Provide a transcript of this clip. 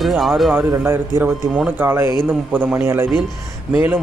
6/6/2023 காலை 5:30 மணி அளவில் மேலும்.